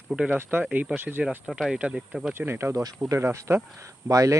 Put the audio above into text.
ফুটের রাস্তা। এই পাশে যে রাস্তাটা এটা দেখতে পাচ্ছেন, এটাও 10 ফুটের রাস্তা। বাইলাইন।